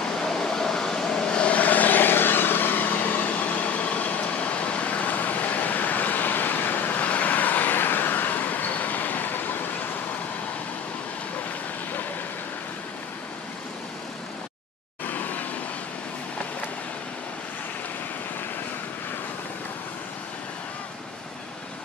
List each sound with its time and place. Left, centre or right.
0.0 s vehicle: centre; by 7.1 s left
7.1 s vehicle: left
15.0 s vehicle: left